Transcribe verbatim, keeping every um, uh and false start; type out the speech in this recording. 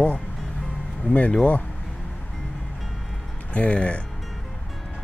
O melhor é,